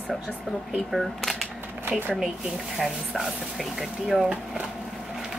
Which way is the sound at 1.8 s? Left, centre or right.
Right.